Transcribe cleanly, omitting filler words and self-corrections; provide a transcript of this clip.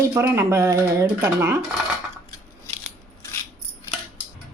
அப்புறம் நம்ம எடுத்துடலாம்.